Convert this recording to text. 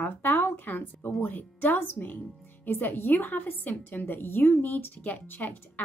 Have bowel cancer. But what it does mean is that you have a symptom that you need to get checked.